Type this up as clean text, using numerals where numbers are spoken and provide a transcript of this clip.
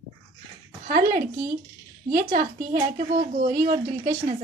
हर लड़की ये चाहती है कि वो गोरी और दिलकश नज़र।